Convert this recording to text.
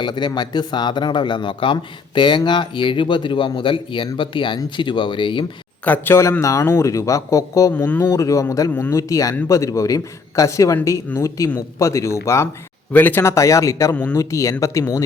കേരളത്തിലെ മറ്റ് സാധനങ്ങളുടെ വില നോക്കാം. തേങ്ങ 70 രൂപ മുതൽ 85 രൂപ വരെയും, കച്ചോലം 400 രൂപ, കൊക്കോ 300 രൂപ മുതൽ 350 രൂപ വരെയും, കശുവണ്ടി 130 രൂപ, വെളിച്ചെണ്ണ തയ്യാർ ലിറ്റർ 383.